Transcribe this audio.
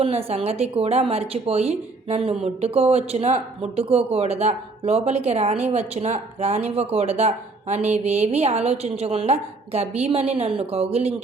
సంగతి కూడా మరిచిపోయి నన్ను ముట్టుకోవచ్చునా, ముట్టుకోకూడదా, లోపలికి రానివ్వచ్చునా, రానివ్వకూడదా అనేవేవీ ఆలోచించకుండా గభీమని నన్ను కౌగిలించుకుని.